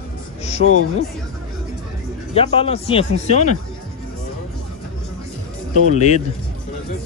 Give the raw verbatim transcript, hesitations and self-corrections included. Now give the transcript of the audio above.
Show, viu? E a balancinha funciona? Toledo.